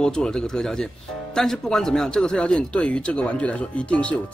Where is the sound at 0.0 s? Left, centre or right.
Centre.